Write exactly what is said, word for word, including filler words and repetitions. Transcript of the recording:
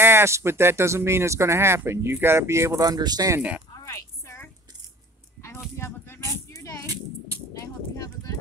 Ask, but that doesn't mean it's gonna happen. You gotta be able to understand that. All right, sir. I hope you have a good rest of your day, and I hope you have a good